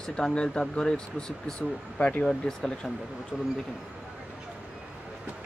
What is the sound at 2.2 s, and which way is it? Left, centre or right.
Speech, centre.